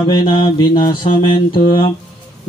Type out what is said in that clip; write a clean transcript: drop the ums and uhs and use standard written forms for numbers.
Bhāvena vināsamentu.